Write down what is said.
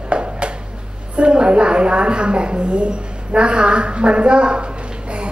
ซึ่งหลายๆร้านทำแบบนี้นะคะ มันก็